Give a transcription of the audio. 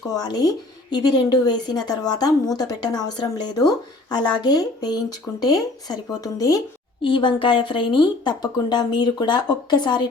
కోవాలి. ఇవి రెండు వేసిన తర్వాత మూత పెట్టని అవసరం లేదు, అలాగే వేయించుకుంటే సరిపోతుంది. ఈ వంకాయ ఫ్రైని తప్పకుండా మీరు కూడా ఒక్కసారి.